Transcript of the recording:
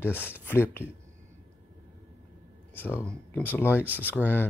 Just flipped it. So give me some likes, subscribe.